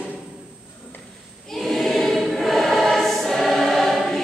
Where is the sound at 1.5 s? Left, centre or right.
Centre.